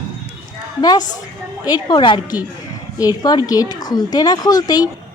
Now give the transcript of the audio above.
ব্যাস, এরপর আর কি, এরপর গেট খুলতে না খুলতেই।